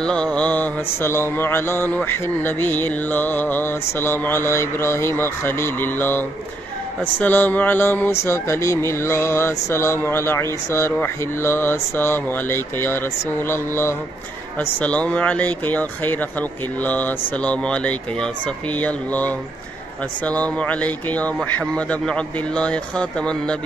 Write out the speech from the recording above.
الله، السلام على نوح النبي الله، السلام على إبراهيم خليل الله، السلام على موسى كليم الله، السلام على عيسى روح الله، السلام عليك يا رسول الله، السلام عليك يا خير خلق الله، السلام عليك يا صفي الله، السلام عليك يا محمد بن عبد الله خاتم النبي.